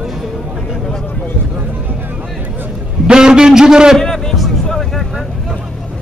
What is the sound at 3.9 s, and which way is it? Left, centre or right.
Music, centre.